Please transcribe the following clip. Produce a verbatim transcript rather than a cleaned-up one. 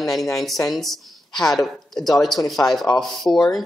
ninety-nine cents, had a dollar twenty-five off four.